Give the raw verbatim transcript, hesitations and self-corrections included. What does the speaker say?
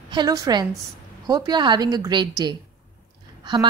Hello friends, hope you are having a great day. हमारे।